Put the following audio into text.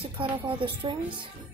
To cut off all the strings.